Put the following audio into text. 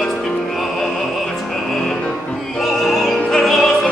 Traccia, non.